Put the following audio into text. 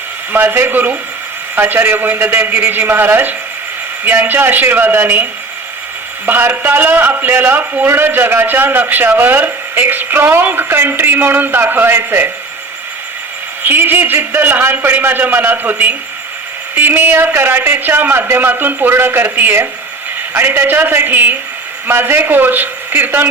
माझे गुरु आचार्य गोविंददेव गिरीजी महाराज यांच्या आशीर्वादाने भारताला आपल्याला पूर्ण जगाच्या नक्षावर एक स्ट्रॉंग कंट्री म्हणून दाखवायचंय. ही जी जिद्द लहानपणी माझ्या मनात होती, ती मी या कराटेच्या माध्यमातून पूर्ण करतीये आणि त्याच्यासाठी माझे कोच कीर्तन.